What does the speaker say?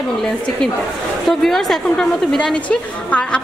এবং লেন্সটি কিনতে। তো ভিউয়ার্স, এখনকার মতো বিদায় নিচ্ছি। আর।